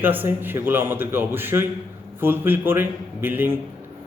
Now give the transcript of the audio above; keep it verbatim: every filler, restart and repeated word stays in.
আছে, সেগুলো আমাদেরকে অবশ্যই ফুলফিল করে বিল্ডিং।